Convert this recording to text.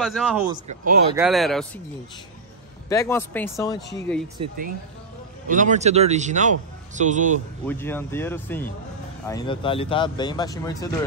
Fazer uma rosca. Ó, galera, é o seguinte. Pega uma suspensão antiga aí que você tem. O amortecedor original? Você usou? O dianteiro, sim. Ainda tá ali, tá bem baixinho o amortecedor.